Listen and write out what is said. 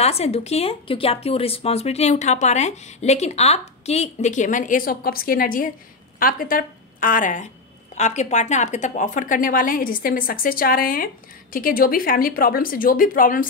हैं, दुखी हैं, क्योंकि आपकी वो रिस्पॉन्सिबिलिटी नहीं उठा पा रहे हैं। लेकिन आपकी देखिए, मैंने S of cups की एनर्जी है, आपके तरफ आ रहा है, आपके पार्टनर आपके तरफ ऑफर करने वाले हैं, रिश्ते में सक्सेस चाह रहे हैं, ठीक है। जो भी फैमिली प्रॉब्लम से, जो भी प्रॉब्लम।